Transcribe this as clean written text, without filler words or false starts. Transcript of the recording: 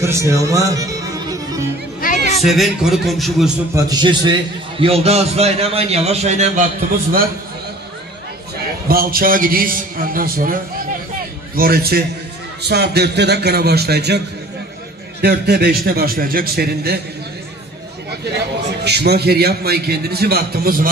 Ama seven konu komşu buyursun patişesi. Yolda hızlı oynamayın, yavaş oynamayın, vaktimiz var. Balçağa gidiyoruz, ondan sonra Dvorets'e saat 4'te dakikana başlayacak. 4'te 5'te başlayacak serinde. Şmaker yapmayın kendinizi, vaktimiz var.